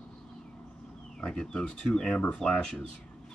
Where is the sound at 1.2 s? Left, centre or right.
Centre.